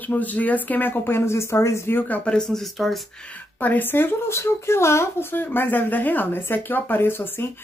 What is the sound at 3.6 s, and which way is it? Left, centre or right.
Speech, left.